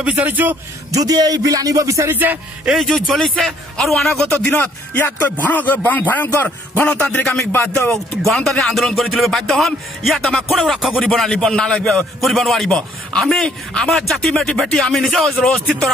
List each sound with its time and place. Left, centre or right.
0.0 s a man's voice: right
0.9 s speech: right
2.8 s a man's voice: centre
4.5 s a man's voice: left
8.5 s a man's voice: centre
12.2 s a man's voice: centre